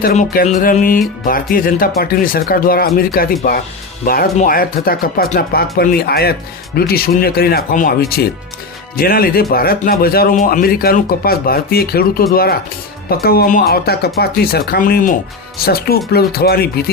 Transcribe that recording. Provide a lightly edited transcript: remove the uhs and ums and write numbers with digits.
તાજેતરમાં કેન્દ્રની ભારતીય જનતા પાર્ટીની સરકાર દ્વારા અમેરિકાથી ભારતમાં આયાત થતા કપાસના પાક પરની આયાત ડ્યુટી શૂન્ય કરી નાખવામાં આવી છે, જેના લીધે ભારતના બજારોમાં અમેરિકાનું કપાસ ભારતીય ખેડૂતો દ્વારા પકવવામાં આવતા કપાસની સરખામણીમાં સસ્તું ઉપલબ્ધ થવાની ભીતિ.